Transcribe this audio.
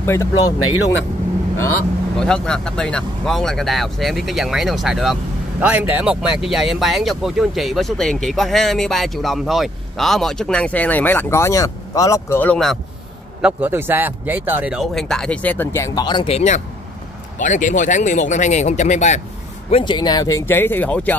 Bi tắp lô nỉ luôn nè. Đó, nội thất nè, tắp bi nè, ngon lành cành đào, xe em biết cái dàn máy nó còn xài được không? Đó, em để một mạc như vậy em bán cho cô chú anh chị với số tiền chỉ có 23 triệu đồng thôi. Đó, mọi chức năng xe này máy lạnh có nha, có lóc cửa luôn nè, lóc cửa từ xa, giấy tờ đầy đủ. Hiện tại thì xe tình trạng bỏ đăng kiểm nha, bỏ đăng kiểm hồi tháng 11 năm 2023. Quý anh chị nào thiện chí thì hỗ trợ.